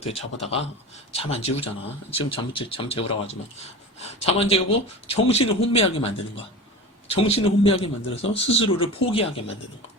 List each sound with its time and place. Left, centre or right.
0.0 s speech: centre
7.1 s speech: centre